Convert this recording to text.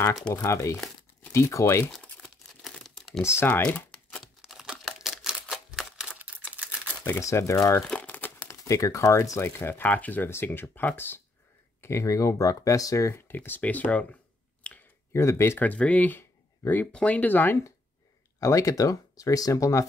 Pack will have a decoy inside. Like I said, there are thicker cards like patches or the signature pucks. Okay, here we go. Brock Boeser. Take the spacer out. Here are the base cards. Very, very plain design. I like it though. It's very simple.